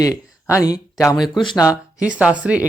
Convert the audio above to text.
आणि त्यामुळे कृष्णा ही सासरी.